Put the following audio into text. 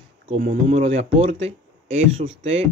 Como número de aporte, ¿es usted